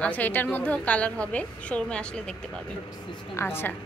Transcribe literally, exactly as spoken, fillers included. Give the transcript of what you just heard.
আচ্ছা, এটার মধ্যেও কালার হবে, শোরুমে আসলে দেখতে পাবেন। আচ্ছা।